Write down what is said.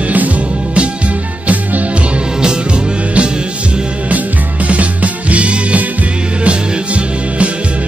Dobro veče, ti mi reče.